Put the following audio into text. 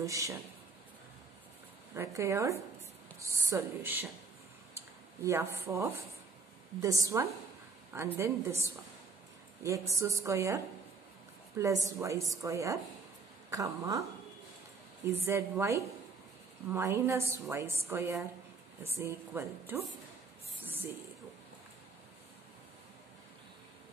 Solution. Required solution. F of this one and then this one. X square plus y square comma zy minus y square is equal to 0.